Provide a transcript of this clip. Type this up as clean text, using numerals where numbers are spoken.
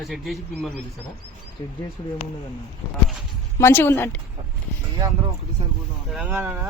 Set చేసి మిమ్మల్ని పిలుస్తారా? సెట్ చేసుడు ఏముండదన్న. మంచిగా ఉందంటే. అందరం ఒకటేసారి పోదాం. తెలంగాణ.